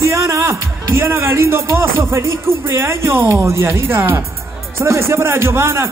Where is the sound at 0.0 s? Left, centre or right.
Right.